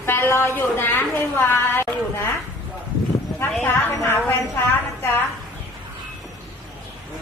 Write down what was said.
แฟนรออยู่นะให้ไวอยู่นะ ช้าช้าไปหาแฟนช้านะจ๊ะ